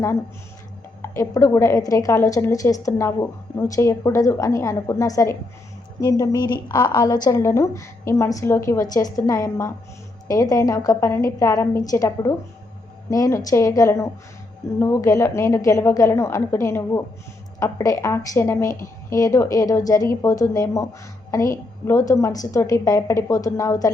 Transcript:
ఎప్పుడు కూడా వ్యతిరేక ఆలోచనలు చేస్తున్నావు. నువ్వు చేయకూడదు అని అనుకున్నా సరే నిన్ను మీరి ఆ ఆలోచనలను నీ మనసులోకి వచ్చేస్తున్నాయమ్మా. ఏదైనా ఒక పనిని ప్రారంభించేటప్పుడు నేను చేయగలను, నేను గెలవగలను అనుకునే నువ్వు అప్పుడే ఆ క్షణమే ఏదో ఏదో జరిగిపోతుందేమో అని లోతు మనసుతోటి భయపడిపోతున్నావు తల్లి.